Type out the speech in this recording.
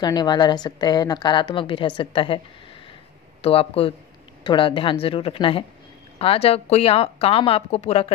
करने वाला रह सकता है, नकारात्मक भी रह सकता है, तो आपको थोड़ा ध्यान ज़रूर रखना है। आज कोई काम आपको पूरा।